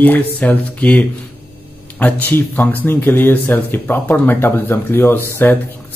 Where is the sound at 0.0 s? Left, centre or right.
Left.